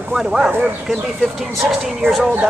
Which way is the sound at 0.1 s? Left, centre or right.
Centre.